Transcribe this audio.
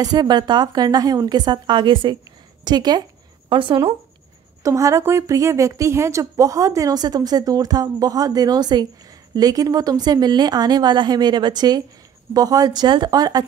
कैसे बर्ताव करना है उनके साथ आगे से, ठीक है। और सुनो, तुम्हारा कोई प्रिय व्यक्ति है जो बहुत दिनों से तुमसे दूर था, बहुत दिनों से, लेकिन वो तुमसे मिलने आने वाला है मेरे बच्चे, बहुत जल्द और।